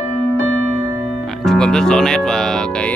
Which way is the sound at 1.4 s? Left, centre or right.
Centre.